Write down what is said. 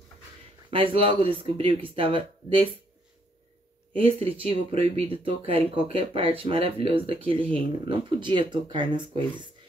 Mas logo descobriu que estava restritivo, proibido tocar em qualquer parte maravilhosa daquele reino. Não podia tocar nas coisas.